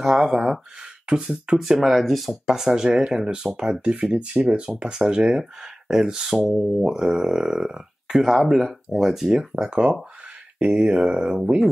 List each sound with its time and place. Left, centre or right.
0.0 s speech: centre
1.6 s speech: centre
8.2 s speech: centre
9.3 s speech: centre